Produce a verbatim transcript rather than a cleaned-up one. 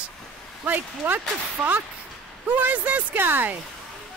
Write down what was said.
Like, what the fuck? Who is this guy?